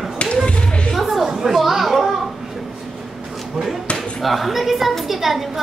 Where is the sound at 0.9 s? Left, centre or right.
Centre.